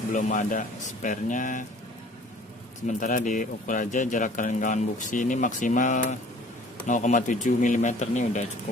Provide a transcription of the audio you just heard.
Belum ada spare-nya. Sementara diukur aja jarak kerenggangan busi ini maksimal 0,7 mm, nih udah cukup.